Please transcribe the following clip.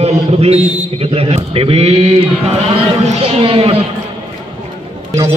প্রদীপ, এক্ষেত্রে ডেভিড।